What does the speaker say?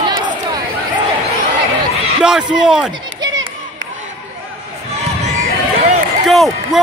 Nice one! Go!